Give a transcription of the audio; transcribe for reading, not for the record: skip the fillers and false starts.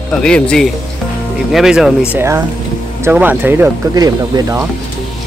Ở cái điểm gì? Thì ngay bây giờ mình sẽ cho các bạn thấy được các cái điểm đặc biệt đó.